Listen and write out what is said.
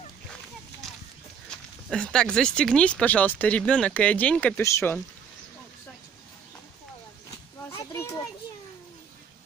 Так, застегнись, пожалуйста, ребенок, и одень капюшон. Смотри, фокус.